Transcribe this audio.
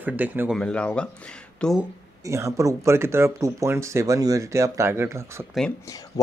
देखने को मिल रहा होगा। तो यहाँ पर ऊपर की तरफ 2.7 USDT आप टारगेट रख सकते हैं।